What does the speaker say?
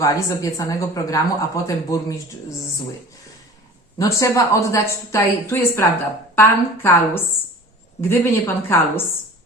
Z obiecanego programu, a potem burmistrz zły. No trzeba oddać tutaj, tu jest prawda, pan Kalus, gdyby nie pan Kalus,